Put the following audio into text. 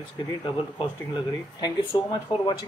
के लिए double costing लग रही है। Thank you so much for watching.